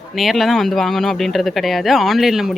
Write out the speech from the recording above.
நேரில் தான் வந்து வாங்கணும் அப்படின்றது கிடையாது. ஆன்லைனில்.